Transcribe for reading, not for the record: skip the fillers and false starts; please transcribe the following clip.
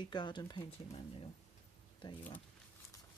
Garden Painting Manual. There you are.